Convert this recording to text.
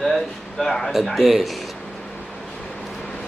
الدال.